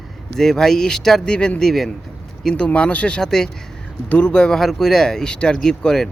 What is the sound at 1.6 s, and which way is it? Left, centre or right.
Speech, centre.